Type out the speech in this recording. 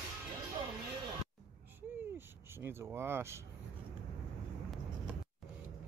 Sheesh. She needs a wash.